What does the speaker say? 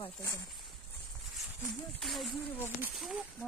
Давай пойдем. Единственное дерево в лесу.